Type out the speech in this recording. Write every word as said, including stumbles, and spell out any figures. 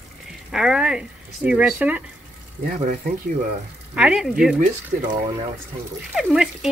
All right. You rinsing it? Yeah, but I think you, uh... I didn't do You whisked it all and now it's tangled. I didn't whisk.